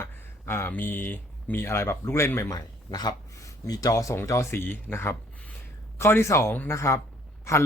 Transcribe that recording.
มีอะไรแบบลูกเล่นใหม่ๆนะครับ มีจอสงจอสีนะครับ ข้อที่2นะครับพัน